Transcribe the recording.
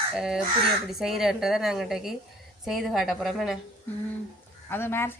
எப்படி எப்படி செய்கிறன்றதை நாங்கள் இன்றைக்கு செய்து காட்ட போகிறோம். என்ன? அது மேலே.